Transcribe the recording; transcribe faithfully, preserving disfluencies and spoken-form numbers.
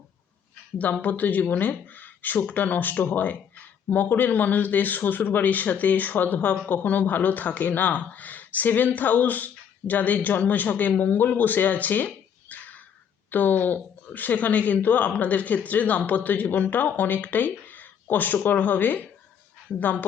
দাম্পত্য জীবনের সুখটা নষ্ট হয়। মকরের মানুষদের শ্বশুরবাড়ির সাথে সদ্ভাব কখনো ভালো থাকে না। সেভেন্থ হাউস যাদের জন্মছকে মঙ্গল বসে আছে, তো সেখানে কিন্তু আপনাদের ক্ষেত্রে দাম্পত্য জীবনটা অনেকটাই কষ্টকর হবে। দাম্পত্য।